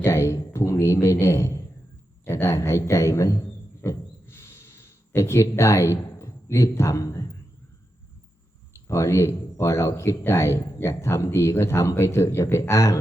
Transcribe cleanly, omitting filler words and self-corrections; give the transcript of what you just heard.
ใจพรุ่งนี้ไม่แน่ จะได้หายใจไหม แต่คิดได้รีบทำ พอเราคิดได้อยากทำดีก็ทำไปเถอะอย่าไปอ้าง